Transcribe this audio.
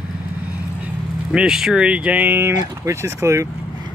Mystery game, which is Clue.